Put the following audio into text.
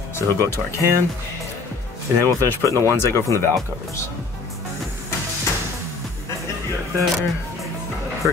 So he'll go to our can, and then we'll finish putting the ones that go from the valve covers. Right there.